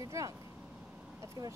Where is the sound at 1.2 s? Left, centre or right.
Right.